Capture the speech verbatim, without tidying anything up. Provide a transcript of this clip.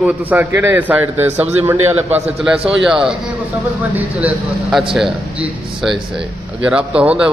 तुसा केड़े साइड ते सब्जी मंडी वाले पासे चले सो या? जी जी, सब्जी मंडी चले सो। अच्छा। जी। सही सही। अगर आप तो होंदा।